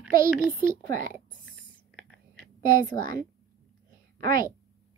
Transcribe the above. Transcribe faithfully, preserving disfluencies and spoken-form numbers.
Baby secrets. There's one. All right.